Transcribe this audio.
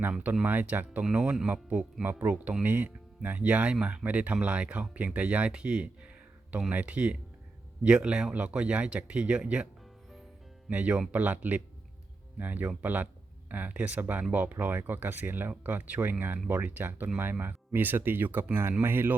นำต้นไม้จากตรงโน้นมาปลูกตรงนี้นะย้ายมาไม่ได้ทำลายเขาเพียงแต่ย้ายที่ ตรงไหนที่ เยอะแล้วเราก็ย้ายจากที่เยอะๆในโยมประหลัดหลิด นะโยมประหลัดเทศบาลบ่อพลอยก็เกษียณแล้วก็ช่วยงานบริจาคต้นไม้มา มีสติอยู่กับงานไม่ให้โลภ